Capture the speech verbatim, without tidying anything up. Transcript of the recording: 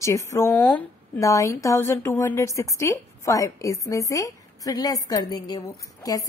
From nine thousand two hundred sixty five, इसमें से फिर लेस कर देंगे वो। कैसे?